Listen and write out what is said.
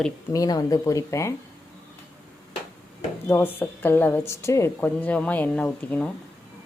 மீனை வந்து பொரிப்பேன். தோசைக்கல்லை வச்சுட்டு கொஞ்சமாக எண்ணெய் ஊற்றிக்கணும்.